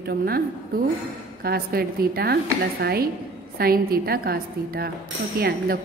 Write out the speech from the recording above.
2 cos square theta plus I sin theta cos theta. Okay, இந்த.